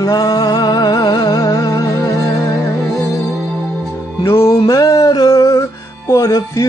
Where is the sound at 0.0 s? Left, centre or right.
Left.